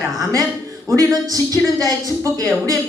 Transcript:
아멘. 우리는 지키는 자의 축복이에요. 우리의.